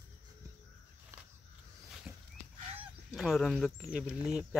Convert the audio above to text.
और हम लोग की ये बिल्ली।